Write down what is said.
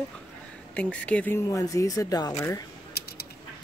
Thanksgiving onesies, $1.